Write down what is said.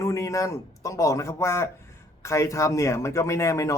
นู่นนี่นั่น ต้องบอกนะครับว่าใครทำเนี่ยมันก็ไม่แน่ไม่นอน